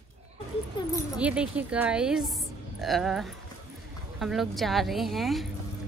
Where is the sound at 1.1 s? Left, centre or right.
Centre.